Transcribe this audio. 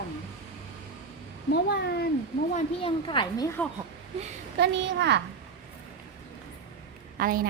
เมื่อวานพี่ยังขายไม่ออก ก็นี่ค่ะ อะไรนะ